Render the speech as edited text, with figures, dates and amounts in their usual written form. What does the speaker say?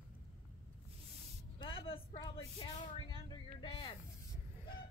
Bubba's probably cowering under your dad.